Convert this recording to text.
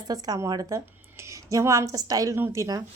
जास्तच काम वाढतं. जेव्हा आमचं स्टाईल नव्हती ना.